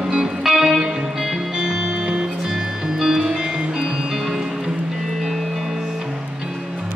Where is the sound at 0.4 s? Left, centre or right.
Centre.